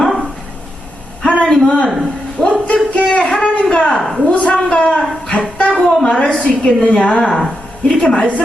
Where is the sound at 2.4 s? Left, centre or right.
Left.